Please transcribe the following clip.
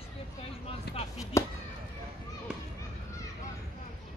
Aștept aici, m-am stafidit.